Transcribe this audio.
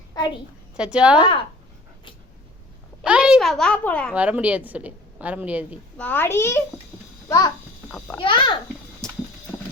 அடி. சச்சா. வா. எந்திரிச்சு வா, வா போலாம். வர முடியாது சொல்லு, வர முடியாது. வாடி வா. அப்பா. இங்க வா.